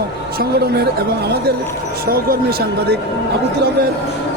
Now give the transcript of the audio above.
সংগঠনের এবং আমাদের সহকর্মী সাংবাদিক আবু তুরাবের।